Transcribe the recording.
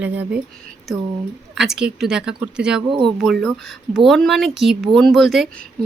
যাবে। তো আজকে একটু দেখা করতে যাব। ও বলল, বোন মানে কি, বোন বলতে।